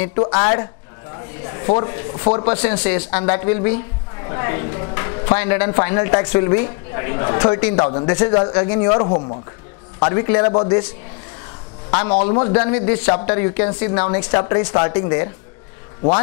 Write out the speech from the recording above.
Need to add 4% cess, and that will be 500, and final tax will be 13,000. This is again your homework. Are we clear about this? I'm almost done with this chapter. You can see now next chapter is starting there. One.